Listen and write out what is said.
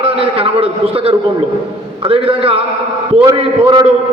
అనేది కనబడదు పుస్తక రూపంలో. అదేవిధంగా పోరి పోరడు.